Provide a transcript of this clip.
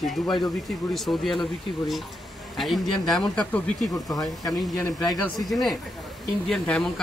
দুবাইরও বিক্রি করি, সৌদিয়ানও বিক্রি করি, ইন্ডিয়ান ডায়মন্ড কাটটাও বিক্রি করতে হয়, কেন ইন্ডিয়ান ব্রাইডাল সিজনে ইন্ডিয়ান ডায়মন্ড।